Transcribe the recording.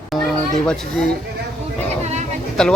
देवाची जी तलवार.